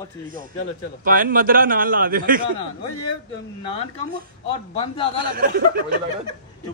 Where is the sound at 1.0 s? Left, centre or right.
Right.